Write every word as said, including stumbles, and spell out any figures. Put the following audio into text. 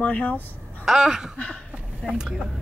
My house. Uh, Thank you.